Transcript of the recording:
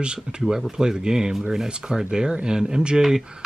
to ever play the game. Very nice card there. And MJ